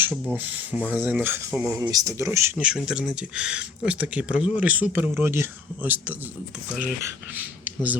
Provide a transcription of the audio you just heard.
Бо в магазинах мого міста дорожче, ніж в інтернеті. Ось такий прозорий, супер вроді. Ось покажу, як.